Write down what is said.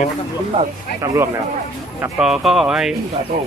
สำรวมนะครับครับก็ให้